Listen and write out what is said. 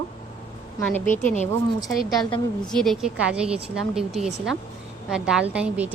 মানে বেটে নেব। মুসারির ডালটা আমি ভিজিয়ে রেখে কাজে গেছিলাম, ডিউটি গেছিলাম। এবার ডালটা আমি বেটে।